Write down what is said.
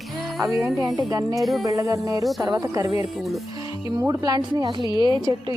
అవి ఏంటి అంటే గన్నేరు, బిళ్ళగన్నేరు, తర్వాత కరివేరు పువ్వులు. ఈ 3 ప్లాంట్స్ని అసలు ఏ చెట్టు